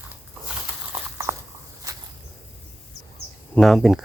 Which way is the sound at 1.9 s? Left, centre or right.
Centre.